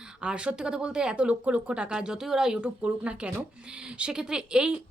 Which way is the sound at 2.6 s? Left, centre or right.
Right.